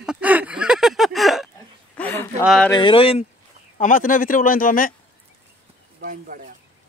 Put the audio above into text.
ᱟᱨ ᱦᱤᱨᱳᱭᱤᱱ, ᱟᱢᱟᱜ ᱛᱤᱱᱟᱹᱜ ᱵᱷᱤᱛᱨᱤ ᱵᱚᱞᱚᱭᱮᱱ ᱛᱟᱢᱟ ᱢᱮᱫ? ᱵᱟᱹᱧ ᱵᱟᱲᱟᱭᱟ᱾